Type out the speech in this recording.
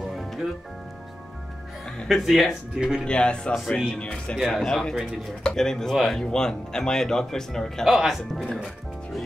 Go. Yes, dude. Yeah, software engineer. Same thing. Yeah, software engineer. What? Getting this one, you won. Am I a dog person or a cat person? 3.